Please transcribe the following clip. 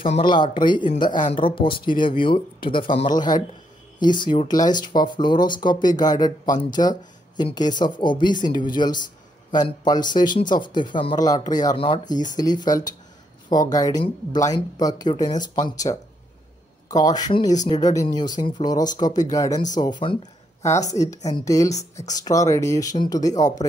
Femoral artery in the anteroposterior view to the femoral head is utilized for fluoroscopy guided puncture in case of obese individuals when pulsations of the femoral artery are not easily felt for guiding blind percutaneous puncture. Caution is needed in using fluoroscopic guidance often, as it entails extra radiation to the operating.